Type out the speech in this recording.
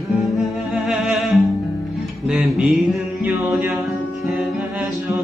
내 믿음 연약해져도.